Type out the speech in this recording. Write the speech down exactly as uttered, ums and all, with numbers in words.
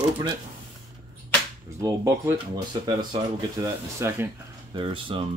Open it. There's a little booklet. I'm gonna set that aside. We'll get to that in a second. There's some